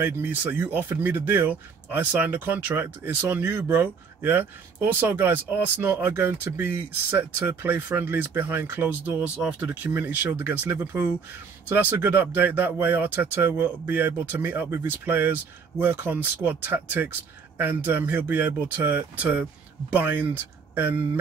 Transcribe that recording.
Made me, so you offered me the deal, I signed the contract, it's on you, bro. Yeah. Also, guys, Arsenal are going to be set to play friendlies behind closed doors after the Community Shield against Liverpool. So that's a good update. That way Arteta will be able to meet up with his players, work on squad tactics, and he'll be able to bind and